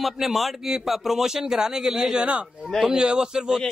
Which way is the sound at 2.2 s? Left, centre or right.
Right.